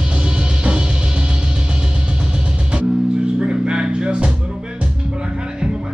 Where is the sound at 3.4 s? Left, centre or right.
Right.